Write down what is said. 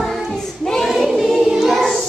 Maybe.